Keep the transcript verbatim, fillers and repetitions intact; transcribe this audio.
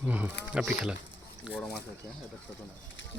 হুম, আপনি খেলেন। বড় মাছ আছে, এটা ছোট না।